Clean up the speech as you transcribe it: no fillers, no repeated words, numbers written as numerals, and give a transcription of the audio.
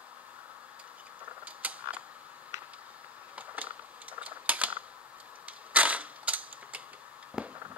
(no speech)